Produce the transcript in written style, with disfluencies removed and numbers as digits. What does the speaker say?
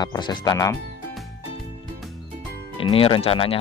Proses tanam. Ini rencananya.